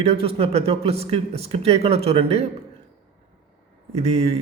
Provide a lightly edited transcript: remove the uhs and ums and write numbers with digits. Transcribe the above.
Video చూస్తున్న ప్రతి ఒక్కరు స్కిప్ చేయకుండా చూడండి. ఇది.